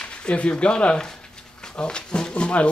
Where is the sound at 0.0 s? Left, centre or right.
Left.